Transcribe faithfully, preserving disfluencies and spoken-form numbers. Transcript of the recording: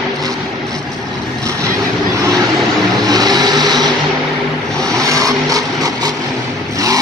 (no speech)